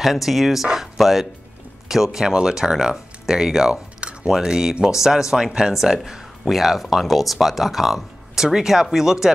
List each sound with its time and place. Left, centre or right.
0.0 s speech: centre
3.7 s a sound: right
4.3 s speech: centre